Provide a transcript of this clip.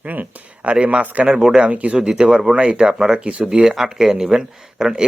আর এই মাঝখানের বোর্ডে আমি কিছু দিতে পারবো না, এটা আপনারা কিছু দিয়ে আটকায় নেবেন, কারণ।